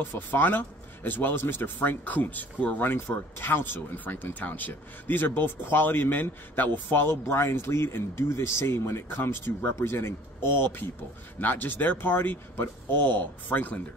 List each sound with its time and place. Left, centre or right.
0.0 s speech: left